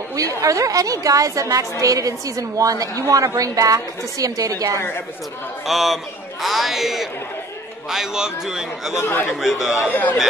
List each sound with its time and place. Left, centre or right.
0.1 s a woman's voice: right
5.7 s a man's voice: centre
8.9 s a man's voice: left
9.4 s a man's voice: centre
9.8 s a man's voice: left